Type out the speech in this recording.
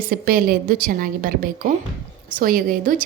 ಸಿಪ್ಪೆಯಲ್ಲಿ ಎದ್ದು ಚೆನ್ನಾಗಿ ಬರಬೇಕು. ಸೊ ಈಗ ಇದು.